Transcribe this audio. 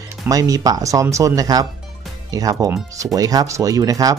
ไม่มีปะซ้อมส้นนะครับ นี่ครับผมสวยครับสวยอยู่นะครับ